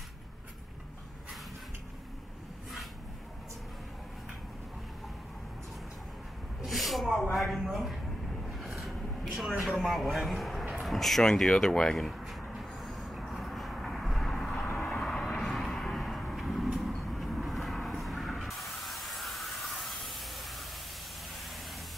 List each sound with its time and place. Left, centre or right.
6.6 s a sound: centre
7.6 s a man's voice: centre
8.5 s vehicle: centre
9.7 s a man's voice: centre
12.1 s a sound: centre
12.5 s vehicle: centre
14.7 s vehicle: centre
17.8 s spray: centre